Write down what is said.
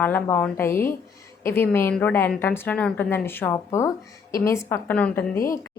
బాగుంటాయి. ఇవి main road ఎంట్రన్స్లోనే ఉంటుందండి షాపు. ఇమేజ్ పక్కన ఉంటుంది.